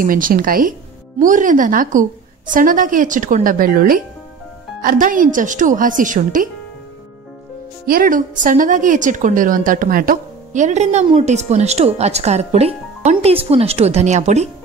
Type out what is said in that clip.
ಮೆಣಸಿನಕಾಯಿ, 3ರಿಂದ 4 ಸಣ್ಣದಾಗಿ ಹೆಚ್ಚಿಟ್ಕೊಂಡ ಬೆಳ್ಳುಳ್ಳಿ, ಅರ್ಧ ಇಂಚಷ್ಟು ಹಸಿ ಶುಂಠಿ, 2 ಸಣ್ಣದಾಗಿ ಹೆಚ್ಚಿಟ್ಕೊಂಡಿರುವಂತಹ ಟೊಮ್ಯಾಟೊ, 2ರಿಂದ 3 ಟೀ ಸ್ಪೂನ್ ಅಷ್ಟು ಅಚ್ಕಾರದ ಪುಡಿ, 1 ಟೀ ಸ್ಪೂನ್ ಅಷ್ಟು ಧನಿಯಾ ಪುಡಿ.